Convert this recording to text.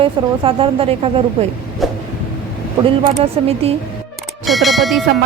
सर्वसाधारण दर 1000 रुपये. पुढील बाजार समिती छत्रपती.